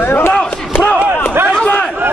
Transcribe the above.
Браво! Браво! Ей, това е!